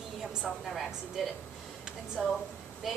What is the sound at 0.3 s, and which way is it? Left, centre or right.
A woman's voice, centre.